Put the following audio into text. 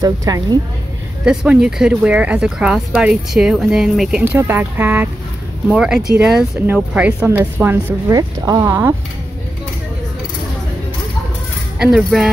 So tiny. This one you could wear as a crossbody too, and then make it into a backpack. More Adidas, no price on this one. It's ripped off. And the red.